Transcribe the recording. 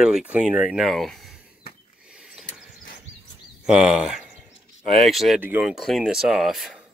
Fairly clean right now. I actually had to go and clean this off.